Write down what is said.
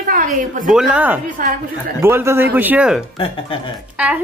बोलना, बोल तो सही कुछ।